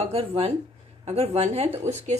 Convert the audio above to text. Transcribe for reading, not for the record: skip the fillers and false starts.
अगर 1 है तो उस केस।